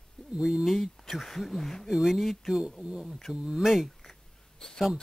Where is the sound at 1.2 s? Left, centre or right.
Centre.